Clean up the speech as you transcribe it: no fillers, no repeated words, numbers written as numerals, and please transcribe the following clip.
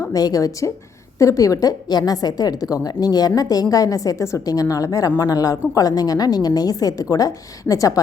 வேக வச்சு திருப்பி விட்டு எண்ணெய் சேர்த்து எடுத்துக்கோங்க. நீங்கள் எண்ணெய் தேங்காய் எண்ணெய் சேர்த்து சுட்டிங்கன்னாலுமே ரொம்ப நல்லாயிருக்கும். குழந்தைங்கன்னா நீங்கள் நெய் சேர்த்து கூட இந்த சப்பாத்தி.